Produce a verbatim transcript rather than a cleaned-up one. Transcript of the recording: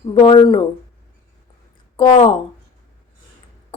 বর্ণ ক।